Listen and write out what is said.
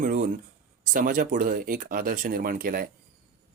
मिळवून समाजापुढं एक आदर्श निर्माण केला आहे.